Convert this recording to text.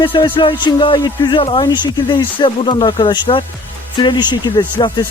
Mesafe silah için gayet güzel. Aynı şekilde ise buradan da arkadaşlar süreli şekilde silah.